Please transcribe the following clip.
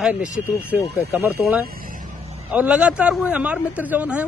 है, निश्चित रूप से ओके कमर तोड़ें। और लगातार वो हमारे मित्र जौन है।